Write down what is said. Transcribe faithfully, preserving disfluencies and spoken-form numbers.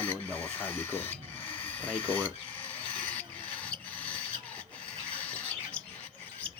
Nood ako, sabi ko. Try ko nga.